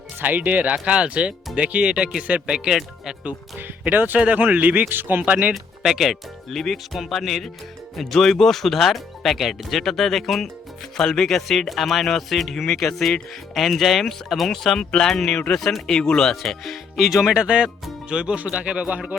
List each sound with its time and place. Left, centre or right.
0.2 s speech: right
2.6 s speech: centre
3.6 s a man's voice: right
5.8 s speech: centre
16.3 s speech: centre
17.3 s speech: centre